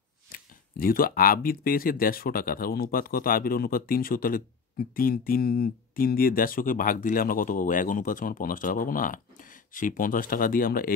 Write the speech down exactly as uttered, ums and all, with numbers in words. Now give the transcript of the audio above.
যেহেতু আবিদ পেয়েছে দেড়শো টাকা, তাহলে অনুপাত কত? আবির অনুপাত তিনশো, তাহলে তিন তিন তিন দিয়ে দেড়শোকে ভাগ দিলে আমরা কত পাবো? এক অনুপাত সমান পঞ্চাশ টাকা পাবো না? সেই পঞ্চাশ টাকা দিয়ে আমরা।